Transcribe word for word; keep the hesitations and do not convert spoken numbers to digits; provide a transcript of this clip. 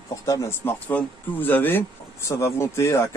Portable, un smartphone que vous avez. Ça va vous monter à